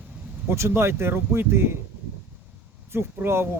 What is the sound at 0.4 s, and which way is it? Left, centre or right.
Speech, right.